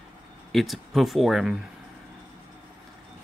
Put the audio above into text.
It perform.